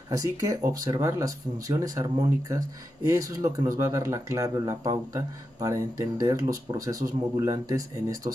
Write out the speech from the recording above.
Así que observar las funciones armónicas, eso es lo que nos va a dar la clave o la pauta para entender los procesos modulantes en estos